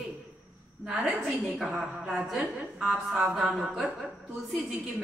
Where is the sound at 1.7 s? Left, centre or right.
Centre.